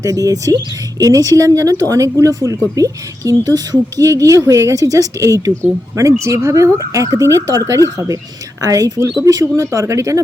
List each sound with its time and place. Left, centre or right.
0.0 s a woman's voice: right